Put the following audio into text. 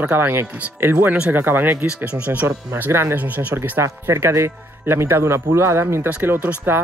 Acaba en X. El bueno es el que acaba en X, que es un sensor más grande, es un sensor que está cerca de la mitad de una pulgada, mientras que el otro está